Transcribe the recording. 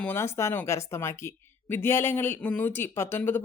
മൂന്നാം സ്ഥാനവും കരസ്ഥമാക്കി. വിദ്യാലയങ്ങളിൽ 319.